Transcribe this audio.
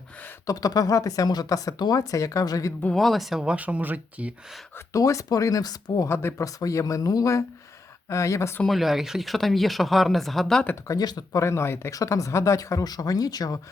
Тобто програтися може та ситуація, яка вже відбувалася у вашому житті. Хтось порине в спогади про своє минуле. Я вас умоляю, якщо там є що гарне згадати, то, звісно, поринайте. Якщо там згадати хорошого нічого,